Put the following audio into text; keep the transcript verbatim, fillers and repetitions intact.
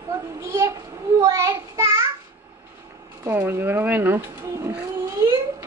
Con diez puertas. Pues yo creo que no. Mil.